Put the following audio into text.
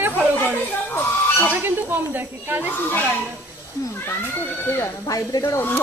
Follow করে, চোখে কিন্তু কম দেখে, কানে শুনতে পায় না। কানে তো ভাইব্রেটর অনুভব।